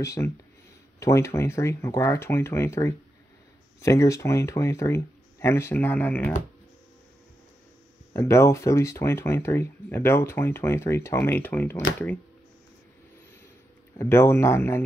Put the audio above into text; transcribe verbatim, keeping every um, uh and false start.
Henderson twenty twenty-three, McGuire twenty twenty-three, Fingers twenty twenty-three, Henderson nine ninety-nine, Abel Phillies twenty twenty-three, Abel twenty twenty-three, Tomei twenty twenty-three, Abel nine ninety.